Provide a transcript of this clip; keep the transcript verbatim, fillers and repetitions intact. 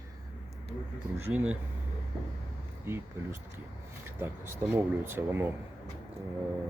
Пружини і пелюстки. Так, встановлюється воно е,